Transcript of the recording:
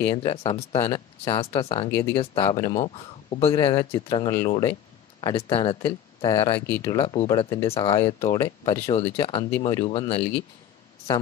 കേന്ദ്ര സംസ്ഥാന ശാസ്ത്ര സാങ്കേതിക സ്ഥാപനമോ ഉപഗ്രഹ ചിത്രങ്ങളുടെ അടിസ്ഥാനത്തിൽ തയ്യാറാക്കിയിട്ടുള്ള ഭൂപടത്തിന്റെ സഹായത്തോടെ പരിശോധിച്ച് അന്തിമ രൂപം നൽകി.